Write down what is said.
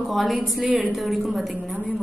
காலேஜ்லேயே எடுத்த வரைக்கும் பார்த்தீங்கன்னா.